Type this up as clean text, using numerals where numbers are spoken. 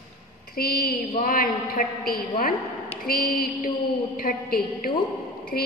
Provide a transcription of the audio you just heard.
3 1 31, 3 2 32, 3.